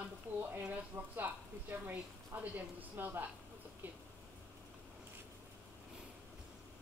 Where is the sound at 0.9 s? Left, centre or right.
Right.